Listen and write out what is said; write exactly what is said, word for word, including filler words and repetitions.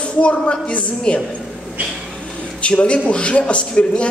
Форма измены. Человек уже оскверняет.